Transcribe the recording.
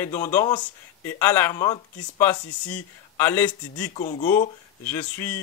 Redondance et alarmante qui se passe ici à l'est du Congo. Je suis